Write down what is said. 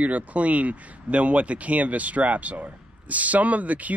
To clean than what the canvas straps are. Some of the